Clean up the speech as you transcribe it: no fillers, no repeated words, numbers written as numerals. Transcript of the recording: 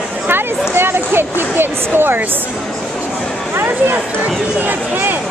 How does the other kid keep getting scores? How does he have 13 or 10?